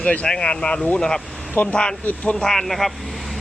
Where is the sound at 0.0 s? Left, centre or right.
Left.